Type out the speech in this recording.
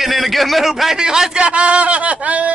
Getting in a good mood, baby. Let's go!